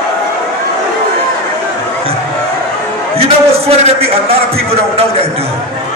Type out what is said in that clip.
You know what's funny to me? A lot of people don't know that though.